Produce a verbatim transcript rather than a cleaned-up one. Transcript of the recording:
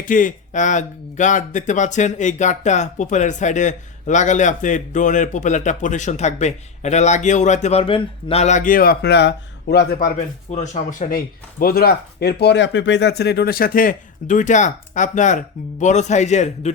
একটি গার্ড দেখতে পাচ্ছেন, এই গার্ডটা প্রোপেলার সাইডে লাগালে আপনি ড্রোনের প্রোপেলারটা প্রোটেকশন থাকবে। এটা লাগিয়ে উড়াতে পারবেন, না লাগিয়েও আপনারা উড়াতে পারবেন, কোনো সমস্যা নেই। বন্ধুরা, এরপরে আপনি পেয়ে যাচ্ছেন এই ড্রোনের সাথে দুইটা আপনার বড় সাইজের দুইটা।